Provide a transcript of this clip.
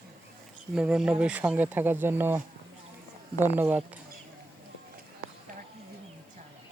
নুরুন নবীর সঙ্গে থাকার জন্য ধন্যবাদ।